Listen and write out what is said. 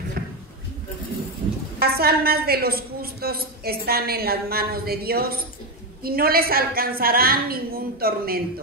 Las almas de los justos están en las manos de Dios y no les alcanzará ningún tormento.